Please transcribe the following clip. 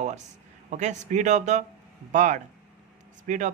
Hours. Okay, speed of the bird.